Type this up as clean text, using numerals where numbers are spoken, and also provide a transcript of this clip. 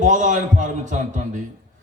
బోధాలయాన్ని ప్రారంభించాలంటండి.